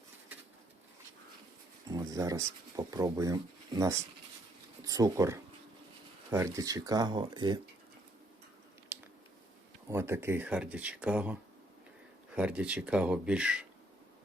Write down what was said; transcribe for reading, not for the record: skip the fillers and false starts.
От зараз попробуємо на цукор Харді Чикаго і отакий Харді Чикаго. Харді Чикаго більш.